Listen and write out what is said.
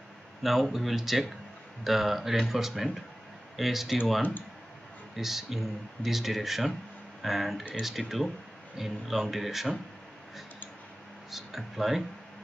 Now we will check the reinforcement. AST1 is in this direction and AST2 in long direction. So apply.